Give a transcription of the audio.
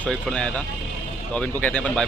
शोएब छोड़ने आया था, तो अब इनको कहते हैं अपन बाय।